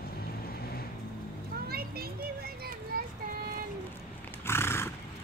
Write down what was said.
Mom, I think you were the last.